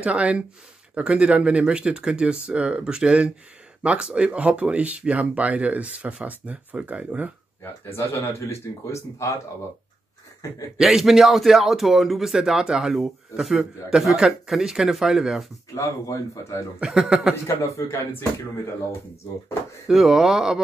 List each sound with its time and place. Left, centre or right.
0.0 s speech: centre
7.6 s speech: left
10.8 s speech: centre
15.7 s speech: left
16.8 s speech: centre
19.9 s speech: centre